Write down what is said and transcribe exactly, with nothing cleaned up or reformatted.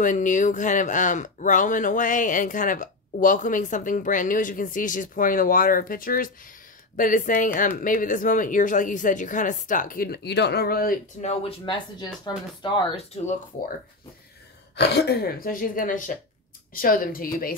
A new kind of um, realm in a way, and kind of welcoming something brand new. As you can see, she's pouring the water of pictures. But it's saying um, maybe this moment you're, like you said, you're kind of stuck. You, you don't know really to know which messages from the stars to look for. So she's going to sh- show them to you, basically.